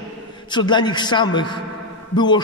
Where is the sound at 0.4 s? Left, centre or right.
Centre.